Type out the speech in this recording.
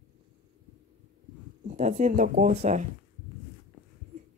Está haciendo cosas.